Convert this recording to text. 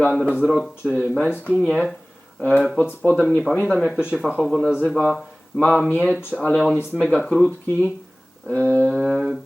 Rozrodczy męski, nie? Pod spodem nie pamiętam, jak to się fachowo nazywa. Ma miecz, ale on jest mega krótki.